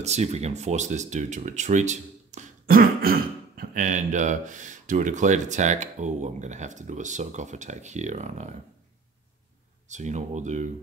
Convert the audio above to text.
Let's see if we can force this dude to retreat and do a declared attack. Oh, I'm going to have to do a soak off attack here, aren't I? So you know what we'll do?